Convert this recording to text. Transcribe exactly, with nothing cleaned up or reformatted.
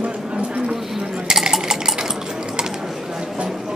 I'm still working on my computer.